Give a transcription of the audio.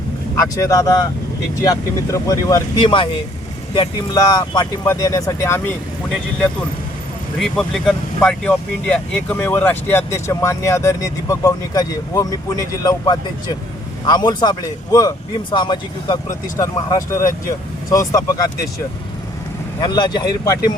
अक्षयदादा, त्यांची अख्खी मित्र परिवार टीम आहे. त्या टीमला पाठिंबा देण्यासाठी आम्ही पुणे जिल्ह्यातून Republican party of India एकमेव राष्ट्रीय अध्यक्ष मान्य आदरणीय दीपक भाऊ निकाळजे व मी पुणे जिल्हा उपाध्यक्ष अमोल साबळे व भीम सामाजिक विकास प्रतिष्ठान महाराष्ट्र राज्य संस्थापक अध्यक्ष यांना जाहीर पाठिंबा.